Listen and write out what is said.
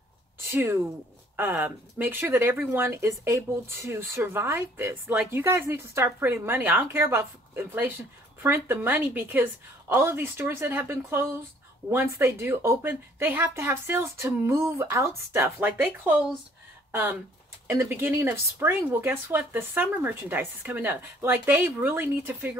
to make sure that everyone is able to survive this. Like, you guys need to start printing money. I don't care about inflation. Print the money, because all of these stores that have been closed, once they do open, they have to have sales to move out stuff. Like, they closed in the beginning of spring. Well, guess what? The summer merchandise is coming up. Like, they really need to figure